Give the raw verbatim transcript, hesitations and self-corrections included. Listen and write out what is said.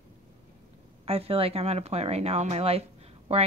I feel like I'm at a point right now in my life where I